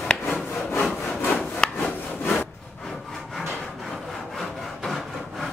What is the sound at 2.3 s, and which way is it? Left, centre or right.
Wood, centre.